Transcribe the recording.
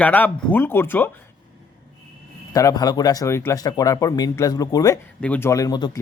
যারা ভুল করছো তারা ভালো করে আশা করি ক্লাসটা করার পর মেন ক্লাসগুলো করবে, দেখবে জলের মতো।